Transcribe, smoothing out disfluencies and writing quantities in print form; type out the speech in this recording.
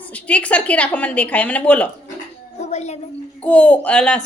Stick સરખી રાખો, મને દેખાય. મને બોલો. કો અલા.